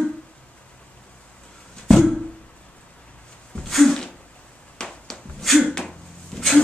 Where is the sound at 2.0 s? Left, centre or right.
Centre.